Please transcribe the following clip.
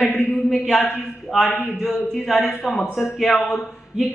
Attribute में क्या चीज़ आ रही है, जो चीज़ आ रही है उसका मकसद क्या है और ये।